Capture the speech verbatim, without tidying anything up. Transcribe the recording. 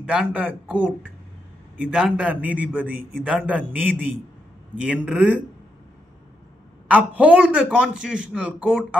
இதாண்டா கோர்ட், இதாண்டா நீதிபதி, இதாண்டா நீதி என்று uphold the constitutional court.